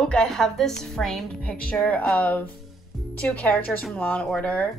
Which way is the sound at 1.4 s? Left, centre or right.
Left.